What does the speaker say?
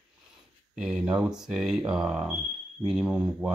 And I would say minimum